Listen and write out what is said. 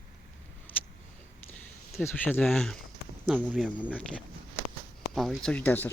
To jest osiedle, no mówiłem wam jakie. O, i coś deser.